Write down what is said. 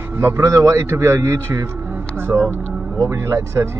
My brother wanted to be on YouTube, so what would you like to say to